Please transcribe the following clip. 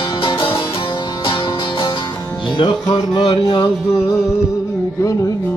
Yine karlar yağdı gönül.